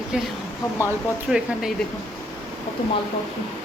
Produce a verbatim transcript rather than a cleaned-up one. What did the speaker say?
সব মালপত্র এখানেই দেখুন, কত মালপত্র।